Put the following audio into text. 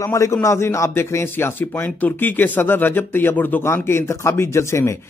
अस्सलाम नाज़रीन, आप देख रहे हैं सियासी पॉइंट। तुर्की के सदर रजब तैयब एर्दोगान के इंतखाबी जलसे में।